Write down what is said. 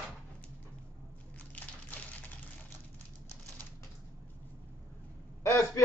SP.